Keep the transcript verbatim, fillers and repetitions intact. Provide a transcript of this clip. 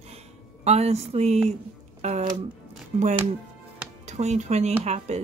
Honestly, um, when twenty twenty happened,